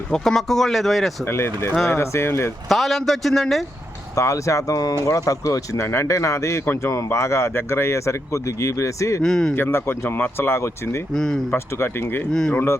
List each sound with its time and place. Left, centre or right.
0.1 s speech: centre
1.2 s speech: left
2.6 s speech: centre
4.1 s speech: left
5.0 s speech: left
5.8 s speech: left
6.1 s speech: left
9.2 s speech: centre
9.6 s speech: left
11.1 s speech: centre
11.5 s speech: left
12.3 s speech: centre